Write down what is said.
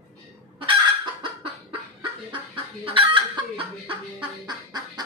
(no speech)